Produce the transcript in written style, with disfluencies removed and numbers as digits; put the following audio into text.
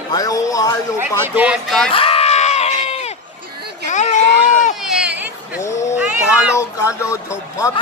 Hallo. Oh, hallo, hallo.